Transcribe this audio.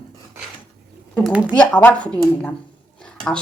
গুড় দিয়ে আবার ফুটিয়ে নিলাম। আর